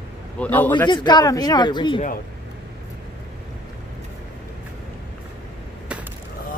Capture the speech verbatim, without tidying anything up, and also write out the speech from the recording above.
No, we Well, oh, that's that, just got 'em in our you gotta rinse it teeth. out.